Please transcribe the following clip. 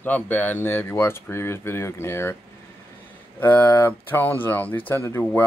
Not bad in there. If you watch the previous video, you can hear it. Tonezone. These tend to do well.